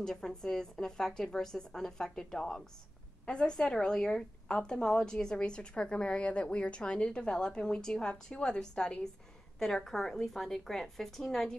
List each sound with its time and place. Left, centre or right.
0.0 s a woman's voice: centre